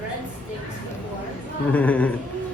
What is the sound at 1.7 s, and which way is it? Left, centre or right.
Speech, centre.